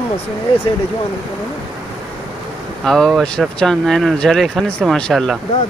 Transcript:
مسنے، اے سائیڈ جوان ہلکنو نا۔ او اشرف جان، اینو جلے خنس تہ ماشاءاللہ۔ دا